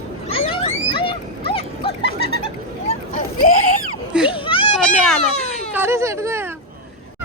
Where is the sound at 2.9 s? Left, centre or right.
Left.